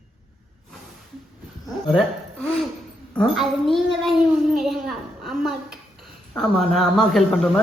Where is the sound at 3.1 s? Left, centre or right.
Centre.